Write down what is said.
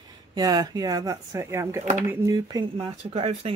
Yeah, that's it. Yeah, I'm getting all my new pink mat. I've got everything.